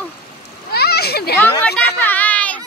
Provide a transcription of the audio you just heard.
Bangota prize.